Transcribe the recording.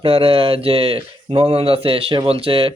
আপনার যে ননদ আছে সে বলছে।